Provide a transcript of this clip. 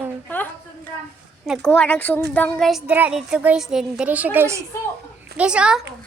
Ha? Nagkuha nagsundang guys dira dito guys, din diri siya guys. Guys oh.